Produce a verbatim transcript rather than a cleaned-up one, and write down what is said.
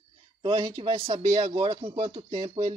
Então a gente vai saber agora com quanto tempo ele